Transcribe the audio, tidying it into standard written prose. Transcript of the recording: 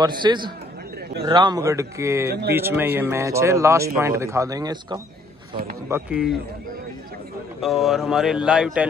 Versus Ramgarh के बीच में ये मैच है। लास्ट पॉइंट दिखा देंगे इसका। बाकी और हमारे लाइव।